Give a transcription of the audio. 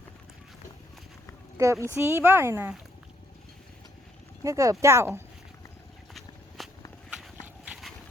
เกิบอีซีบ่นี่นะ นี่เกิบเจ้า